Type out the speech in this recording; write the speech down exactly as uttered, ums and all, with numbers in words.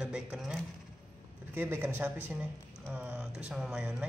Baconnya, tapi kayak bacon sapi sini. Uh, terus sama mayonnaise.